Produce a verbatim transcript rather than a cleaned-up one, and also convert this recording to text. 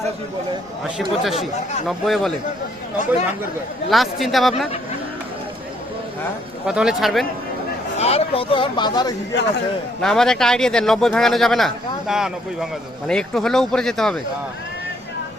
আশি পঁচাশি, নব্বই বলে। লাস্ট চিন্তা ভাবনা কত হলে ছাড়বেন? আর কত এখন বাজারে হিসেব আছে। না, আমাদের একটা আইডিয়া দেন, নব্বই ভাঙানো যাবে না? না, নব্বই ভাঙা যাবে। মানে একটু হলেও উপরে যেতে হবে।